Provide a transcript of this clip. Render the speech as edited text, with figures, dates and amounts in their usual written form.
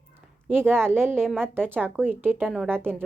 ಈಗ ಅಲ್ಲಲ್ಲೇ ಮತ್ತು ಚಾಕು ಇಟ್ಟಿಟ್ಟ ನೋಡಾತೀನಿ.